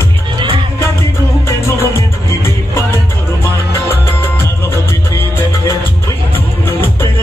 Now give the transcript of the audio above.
কাটিবু কেন রে মুই বিপদে তোর মাই। কারো বেটি দেখে ছুবি।